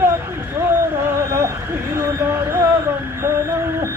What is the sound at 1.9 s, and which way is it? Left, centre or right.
Speech, right.